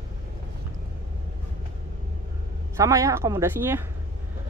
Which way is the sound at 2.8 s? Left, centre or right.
Centre.